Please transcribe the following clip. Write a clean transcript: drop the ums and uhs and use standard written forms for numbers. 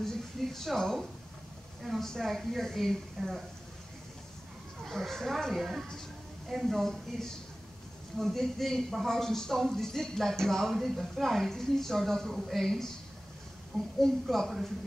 Dus ik vlieg zo en dan sta ik hier in Australië en dan is, want dit ding behoudt zijn stand, dus dit blijft blauw en dit blijft bruin. Het is niet zo dat we opeens een omklappen de